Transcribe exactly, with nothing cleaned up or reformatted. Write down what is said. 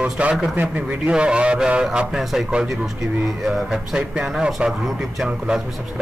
तो स्टार्ट करते हैं अपनी वीडियो और आपने साइकोलॉजी रूट्स की भी वेबसाइट पे आना है और साथ यूट्यूब चैनल को लाजमी सब्सक्राइब।